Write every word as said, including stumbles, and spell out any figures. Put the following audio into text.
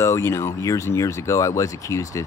You know, years and years ago, I was accused of